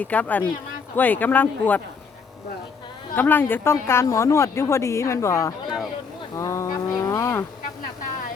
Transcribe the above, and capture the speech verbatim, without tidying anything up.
กับอันกล้วยกำลังปวด กำลังจะต้องการหมอนวดอยู่พอดีแมันบ่ อ๋อ กับหน้าตาย